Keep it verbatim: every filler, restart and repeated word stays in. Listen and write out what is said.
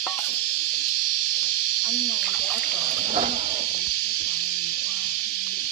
Anh này thì đã có.